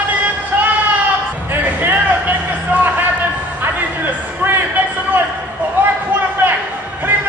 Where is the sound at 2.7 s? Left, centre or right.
Right.